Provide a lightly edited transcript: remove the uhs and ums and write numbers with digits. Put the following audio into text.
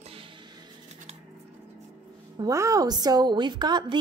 Wow, so we've got the